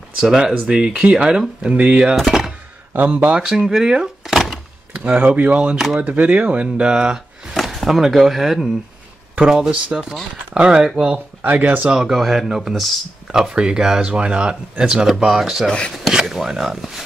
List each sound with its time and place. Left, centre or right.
0.2 s speech: centre
2.2 s a sound: centre
2.9 s speech: right
3.3 s speech: centre
4.9 s speech: right
7.5 s speech: centre
9.3 s speech: centre
11.5 s speech: right
11.9 s speech: centre
15.6 s speech: centre
16.3 s speech: centre